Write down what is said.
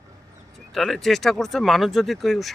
তাহলে চেষ্টা করছো মানুষ যদি কেউ।